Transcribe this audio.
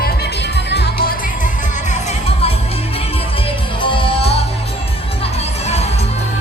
ไม่มีคำลาโอใจต่างๆแสงเอาไปไม่แค่ใจ